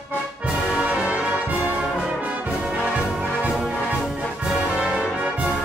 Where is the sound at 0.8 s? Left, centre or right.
Right.